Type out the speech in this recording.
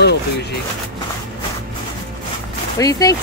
Little bougie. What do you think,